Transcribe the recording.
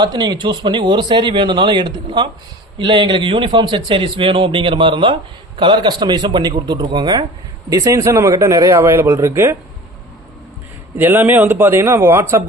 பார்த்து நீங்கள் சூஸ் பண்ணி ஒரு சேரீ வேணும்னாலும் எடுத்துக்கலாம். இல்லை எங்களுக்கு யூனிஃபார்ம் செட் சாரீஸ் வேணும் அப்படிங்கிற மாதிரி இருந்தால் கலர் கஸ்டமைஸும் பண்ணி கொடுத்துட்ருக்கோங்க. டிசைன்ஸும் நம்மக்கிட்ட நிறைய அவைலபிள் இருக்குது. இது எல்லாமே வந்து பார்த்தீங்கன்னா நம்ம வாட்ஸ்அப்.